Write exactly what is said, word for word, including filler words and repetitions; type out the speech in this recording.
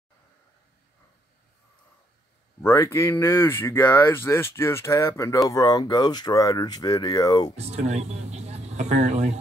Breaking news, you guys. This just happened over on Ghost Rider's video. Tonight, apparently.